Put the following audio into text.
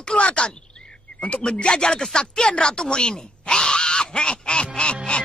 Keluarkan untuk menjajal kesaktian ratumu ini.